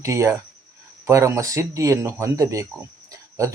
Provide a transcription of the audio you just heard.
ಪರಮಸಿದ್ಧಿಯನ್ನು ಹೊಂದಬೇಕು. ಅದು.